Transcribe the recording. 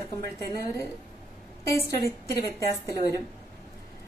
ചേർക്കുമ്പോഴത്തേന് ഒരു ടേസ്റ്റ് ഒരു ഇത്തിരി വ്യത്യാസത്തിൽ വരും.